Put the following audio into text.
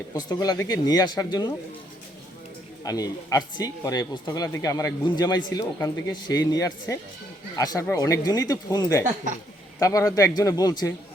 পোস্তগোলা থেকে নিয়ে আসার জন্য আমি আসছি। পরে পোস্তগোলা থেকে আমার এক বোন জামাই ছিল, ওখান থেকে সেই নিয়ে আসছে। আসার পর অনেকজনই তো ফোন দেয়, তারপর হয়তো একজনে বলছে।